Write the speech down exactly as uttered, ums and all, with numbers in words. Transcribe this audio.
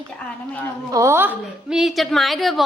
จะอ่านนะไม่รู้ โอ้มีจดหมายด้วยบ